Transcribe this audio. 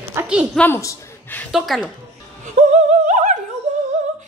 Aquí, vamos. Tócalo.